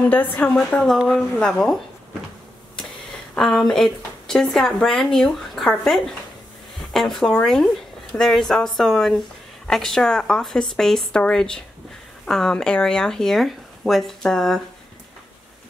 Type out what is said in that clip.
It does come with a lower level. It just got brand new carpet and flooring. There is also an extra office space storage area here with the